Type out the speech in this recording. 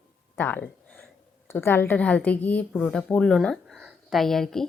তাল। তো তালটা ঢালতে গিয়ে পুরোটা পড়লো না, তাই আর কি।